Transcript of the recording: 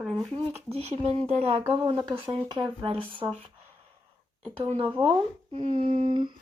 Kolejny filmik. Dzisiaj będę reagował na piosenkę Wersow. Tą nową.